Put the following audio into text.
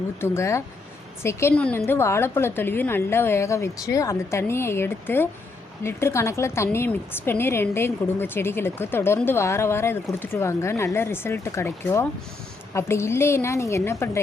ஊற்றுங்க. Second one வந்து வாழைப்பழ தொலியும் நல்லா வேக வச்சு அந்த தண்ணியை எடுத்து லிட்ரு கணக்கில் தண்ணியை மிக்ஸ் பண்ணி ரெண்டையும் கொடுங்க செடிகளுக்கு. தொடர்ந்து வார வாரம் இது கொடுத்துட்டு வாங்க, நல்ல ரிசல்ட் கிடைக்கும். அப்படி இல்லைன்னா நீங்கள் என்ன பண்ணுறீங்க?